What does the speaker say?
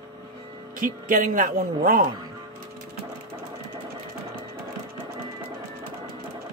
Keep getting that one wrong.